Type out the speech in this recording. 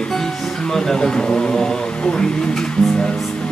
Письма домой. Ой, царство.